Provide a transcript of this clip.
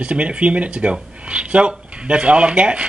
Just a few minutes ago. So that's all I've got.